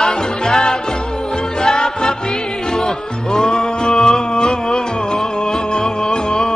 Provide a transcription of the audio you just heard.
Γουλιά, γουλιά θα πίνω.